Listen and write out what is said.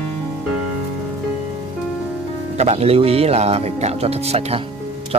Các bạn lưu ý là phải cạo cho thật sạch ha. Cho.